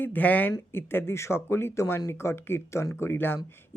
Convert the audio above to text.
ধ্যান ইত্যাদি সকলই তোমার নিকট কীর্তন করিলাম।